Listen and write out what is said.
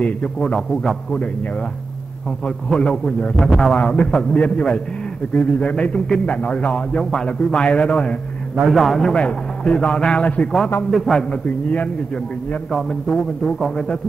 Để cho cô đó cô gặp cô đợi nhớ à? Không thôi cô lâu cô nhớ sao sao mà Đức Phật biết như vậy. Thì quý vị ở đây trong kinh đã nói rõ chứ không phải là tôi bày ra đâu hả? Nói rõ như vậy thì rõ ràng là sự có tâm Đức Phật là tự nhiên, cái chuyện tự nhiên. Còn mình tu còn người ta.